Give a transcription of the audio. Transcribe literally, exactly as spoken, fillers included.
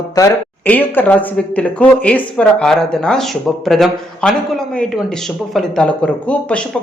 అవుతారు. ఈ యొక్క రాశి వ్యక్తులకు ఈశ్వర ఆరాధన శుభప్రదం. అనుకూలమైనటువంటి శుభ ఫలితాల కొరకు పశు.